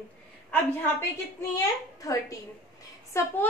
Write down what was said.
अब यहाँ पे कितनी है? 13। सपोज।